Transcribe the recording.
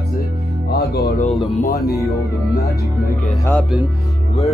It. I got all the money, all the magic, make it happen. Where